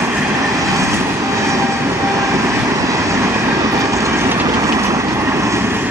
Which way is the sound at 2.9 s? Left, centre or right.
Right.